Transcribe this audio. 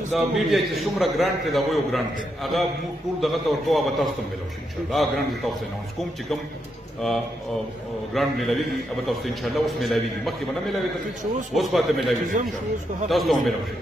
دا میډیا چې څومره ګرانټ دی، دا یو ګرانټ دی، هغه موږ ټول دغه ته ورکوو، هغه تاسو ته ملاو شي ان شاء الله. ګرانټ زه تاسو ته اناونس کوم چې کوم ګرانټ ملاویږي، هغه تاسو ته ان شاء الله اوس ملاویږي، مخکې به نه ملاوېدل، اوس به ته ملاویږي ان شاء الله، تاسو ته ملاو شي.